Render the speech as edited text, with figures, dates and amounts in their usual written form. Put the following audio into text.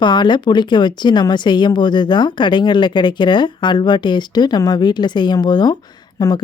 பாலை புளிக்க வச்சு நம்ம செய்யும்போது தான் கடைகளில் கிடைக்கிற அல்வா டேஸ்ட்டு நம்ம வீட்டில் செய்யும் போதும் நமக்கு.